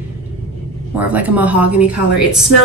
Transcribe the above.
More of like a mahogany color. It smells